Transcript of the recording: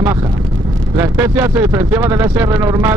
Yamaha. La Special se diferenciaba de la SR normal.